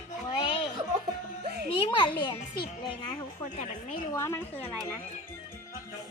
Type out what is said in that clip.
เว้ย นี่เหมือนเหรียญ10เลยนะทุกคนแต่มันไม่รู้ว่ามันคืออะไรนะ